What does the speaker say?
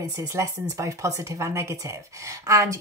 Lessons both positive and negative. And